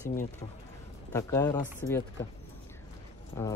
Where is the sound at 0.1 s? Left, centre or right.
Left.